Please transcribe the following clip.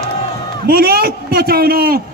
मुलुक बचाउन।